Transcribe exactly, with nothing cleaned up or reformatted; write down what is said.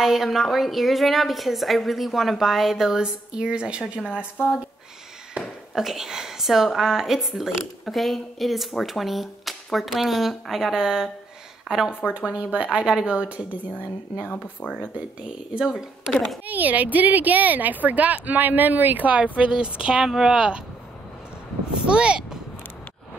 I am not wearing ears right now because I really want to buy those ears I showed you in my last vlog. Okay, so uh, it's late, okay? It is four twenty. four twenty, I gotta, I don't four twenty, but I gotta go to Disneyland now before the day is over. Okay, bye. Dang it, I did it again. I forgot my memory card for this camera. Flip!